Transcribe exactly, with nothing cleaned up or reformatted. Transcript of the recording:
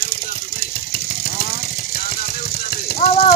हाँ।